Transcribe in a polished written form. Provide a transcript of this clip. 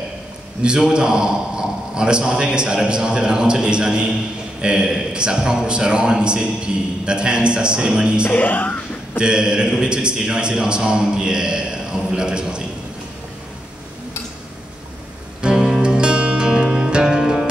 Nous autres, on ressentait que ça représentait vraiment toutes les années que ça prend pour se rendre ici, puis d'atteindre cette cérémonie ici, puis de regrouper tous ces gens ici ensemble, puis on vous l'a présenté.